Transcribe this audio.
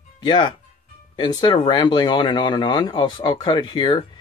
Yeah, instead of rambling on and on and on, I'll cut it here.